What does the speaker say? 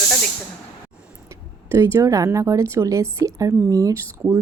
দেখতে থাকো। তো এই যে রান্নাঘরে চলে এসেছি, আর মেয়ের স্কুল।